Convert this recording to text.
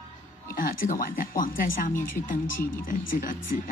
这个网站上面去登记你的这个。